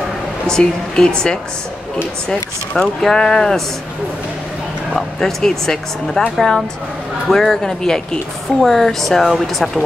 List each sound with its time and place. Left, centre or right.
0.5 s speech: centre
5.2 s a woman's voice: centre